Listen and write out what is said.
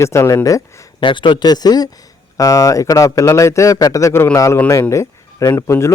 ఇస్తానులేండి. Next వచ్చేసి ఇక్కడ పిల్లలు అయితే పెట్ట దగ్గర ఒక 4 ఉన్నాయండి. 2 పుంజులు.